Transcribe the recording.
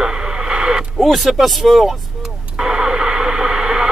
Oh, ça passe fort.